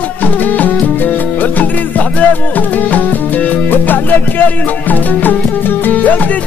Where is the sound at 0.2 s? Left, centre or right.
Left.